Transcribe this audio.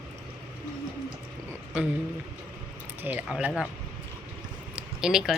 சரி, அவ்வளோதான். இன்னைக்கு.